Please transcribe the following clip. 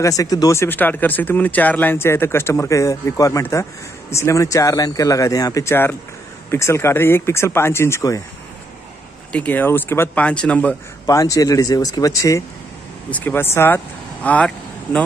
लगा सकते हो, 2 से भी स्टार्ट कर सकते हो। मैंने 4 लाइन से आया था, कस्टमर का रिक्वायरमेंट था, इसलिए मैंने 4 लाइन का लगा दिया। यहाँ पे 4 पिक्सल काट दिए, एक पिक्सल 5 इंच को है, ठीक है। और उसके बाद 5 नंबर 5 LED है, उसके बाद 6, उसके बाद 7, 8, 9।